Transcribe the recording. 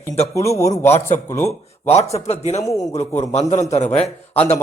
இந்த குழு ஒரு வாட்ஸ்அப் குழு. வாட்ஸ்அப்பில் தினமும் உங்களுக்கு ஒரு மந்திரம் தருவேன். அந்த